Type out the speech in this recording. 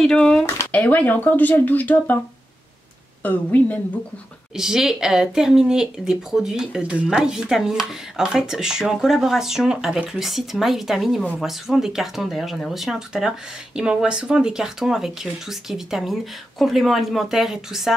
Dis donc. Et ouais, il y a encore du gel douche d'op, hein. Oui, même beaucoup. J'ai terminé des produits de MyVitamine. En fait, je suis en collaboration avec le site MyVitamine. Ils m'envoient souvent des cartons. D'ailleurs, j'en ai reçu un tout à l'heure. Ils m'envoient souvent des cartons avec tout ce qui est vitamines, compléments alimentaires et tout ça.